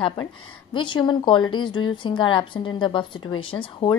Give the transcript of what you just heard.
Happened. Which human qualities do you think are absent in the above situations? Hold.